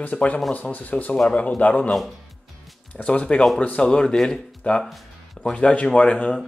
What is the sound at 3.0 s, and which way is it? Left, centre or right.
Speech, left.